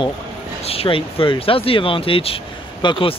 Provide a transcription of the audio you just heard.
Walk straight through. So that's the advantage. But of course,